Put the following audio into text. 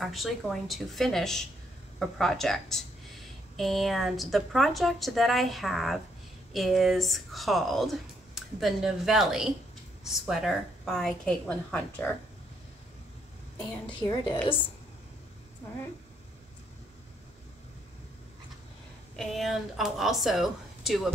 Actually going to finish a project. And the project that I have is called the Navelli sweater by Caitlin Hunter. And here it is. All right. And I'll also do a